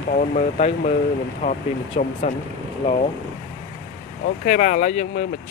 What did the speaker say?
បងប្អូនមើលទៅមើលខ្ញុំថតពីមួយជុំសិនឡូ។ OK បាទឥឡូវយើងមើលមួយ។